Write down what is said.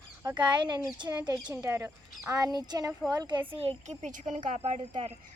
ఒక ఆయన నిచ్చెన తెచ్చింటారు. ఆ నిచ్చెన ఫోల్కేసి ఎక్కి పిచ్చుకను కాపాడుతారు.